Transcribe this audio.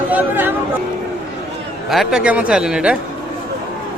ভাইয়ারটা কেমন চাইলেন এটা?